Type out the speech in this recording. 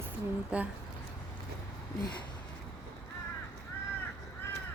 있습니다. 네.